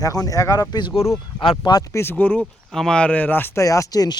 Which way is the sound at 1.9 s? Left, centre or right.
Left.